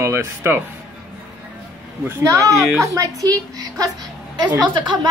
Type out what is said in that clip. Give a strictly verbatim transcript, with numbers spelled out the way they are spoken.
All that stuff. What's no, because my teeth, because it's oh, supposed to come out.